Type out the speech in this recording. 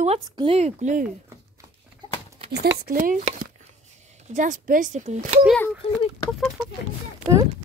What's glue? Glue. Is this glue? That's basically.